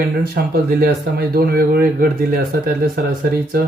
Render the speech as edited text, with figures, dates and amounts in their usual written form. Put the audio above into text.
Sample दिले असतात, म्हणजे दोन वेगवेगळे गट दिले असतात, त्यातल्या सरासरीचं.